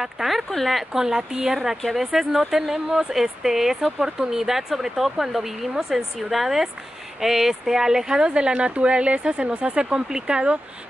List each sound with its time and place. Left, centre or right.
0.0 s speech: centre
2.0 s speech: centre; by 10.6 s right